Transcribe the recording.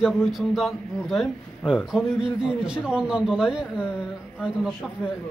Boyutundan buradayım. Evet. Konuyu bildiğim için ondan dolayı aydınlatmak ve